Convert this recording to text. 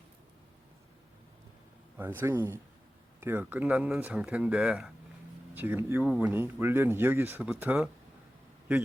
완성이 되어 끝났는 상태인데 지금 이 부분이 원래는 여기서부터 여기.